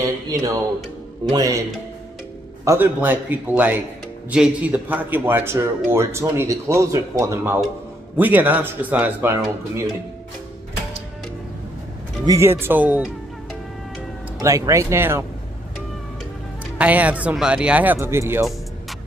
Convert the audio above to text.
You know, when other black people like JT the Pocket Watcher or Tony the Closer call them out, we get ostracized by our own community. We get told, like right now, I have a video.